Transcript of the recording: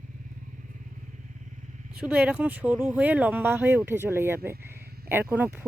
শুধু এরকম সরু হয়ে লম্বা হয়ে উঠে চলে যাবে, এর কোনো।